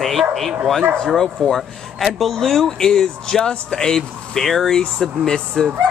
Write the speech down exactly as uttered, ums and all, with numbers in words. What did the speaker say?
Eight eight one zero four. And Baloo is just a very submissive